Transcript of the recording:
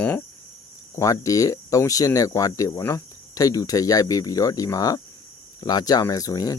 ကွာ1 38နဲ့ကွာ1ပေါ့နော်။ထိတ်တူထိတ်ရိုက်ပေးပြီးတော့ဒီမှာလာကြမယ်ဆိုရင်။